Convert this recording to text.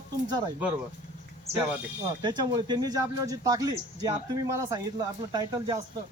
तुमचा राहील. बरोबर, क्या बात आहे. हा, त्याच्यामुळे त्यांनी जे आपल्याला जी टाकली, जे तुम्ही मला सांगितलं, आपलं टायटल जे असतं.